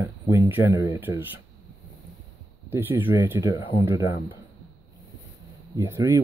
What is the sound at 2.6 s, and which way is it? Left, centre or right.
Speech, centre.